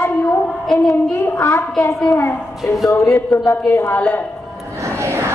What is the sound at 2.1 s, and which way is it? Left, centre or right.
Speech, left.